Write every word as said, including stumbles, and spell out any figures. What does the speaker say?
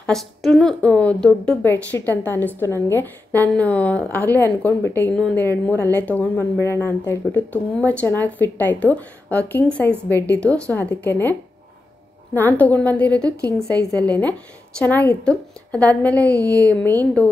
ಅಷ್ಟೂ ದೊಡ್ಡ ಬೆಡ್ಶೀಟ್ ಅಂತ ಅನ್ನಿಸ್ತು ನನಗೆ. ನಾನು ಆಗಲೇ ಅಂದ್ಕೊಂಡ್ಬಿಟ್ಟೆ ಇನ್ನೂ ಒಂದು ಎರಡು ಮೂರು ಅಲ್ಲೇ ತೊಗೊಂಡು ಬಂದುಬಿಡೋಣ ಅಂತ ಹೇಳ್ಬಿಟ್ಟು. ತುಂಬ ಚೆನ್ನಾಗಿ ಫಿಟ್ ಆಯಿತು. King size bed ಇತ್ತು, ಸೊ ಅದಕ್ಕೇ ನಾನು ತೊಗೊಂಡು ಬಂದಿರೋದು ಕಿಂಗ್ ಸೈಜಲ್ಲೇ ಚೆನ್ನಾಗಿತ್ತು. ಅದಾದಮೇಲೆ ಈ ಮೇನ್ ಡೋರ್.